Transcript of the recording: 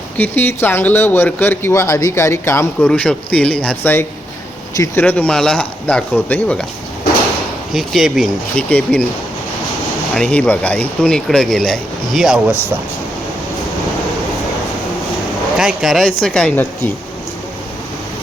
किती चांगलं वर्कर किंवा अधिकारी काम करू शकतील ह्याचा एक चित्र तुम्हाला दाखवतो. हे बघा, ही केबिन आणि ही बघा, इथून इकडं गेलं आहे. ही अवस्था. काय करायचं काय नक्की?